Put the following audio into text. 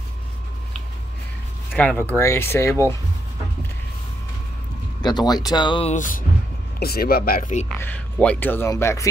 It's kind of a gray sable. Got the white toes. Let's see about back feet. White toes on back feet.